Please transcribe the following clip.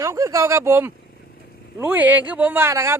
เอาคือเก่าครับผม ลุยเองคือผมว่านะครับ